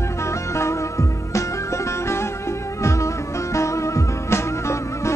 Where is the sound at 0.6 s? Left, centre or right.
Left.